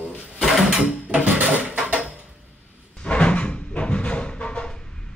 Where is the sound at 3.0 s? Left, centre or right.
Left.